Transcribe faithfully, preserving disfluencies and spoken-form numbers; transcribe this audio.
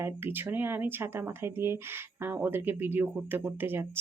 পিছনে আমি ছাতা মাথায় দিয়ে ওদেরকে ভিডিও করতে করতে যাচ্ছি।